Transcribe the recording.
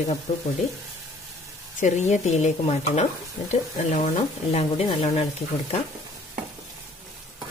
Cup പൊടി ചെറിയ തീയിലേക്ക് മാറ്റണം. എന്നിട്ട് നല്ലോണം എല്ലാം കൂടി നല്ലോണം ഇളക്കി കൊടുക്കാം.